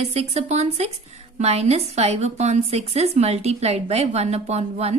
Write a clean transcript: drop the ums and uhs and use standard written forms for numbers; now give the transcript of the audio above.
6 upon 6 minus 5 upon 6 is multiplied by 1 upon 1.